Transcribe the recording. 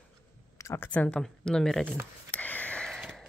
Акцентом номер один.